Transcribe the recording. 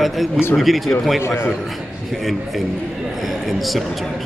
We're getting to the point a lot quicker in simple terms.